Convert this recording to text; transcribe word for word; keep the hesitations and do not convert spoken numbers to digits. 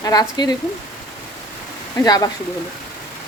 আর আজকে দেখুন, এই যে আবার শুরু হলো।